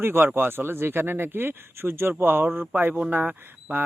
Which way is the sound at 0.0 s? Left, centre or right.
Right.